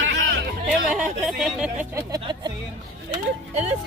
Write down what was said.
It is.